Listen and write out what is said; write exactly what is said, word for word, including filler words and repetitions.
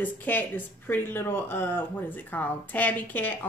This cat, this pretty little, uh, what is it called? Tabby cat.